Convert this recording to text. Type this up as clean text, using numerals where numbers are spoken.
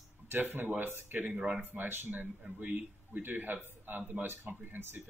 Definitely worth getting the right information, and we do have the most comprehensive